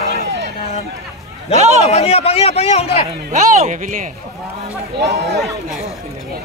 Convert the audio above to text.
Pangia, pangia, pangia, pangia.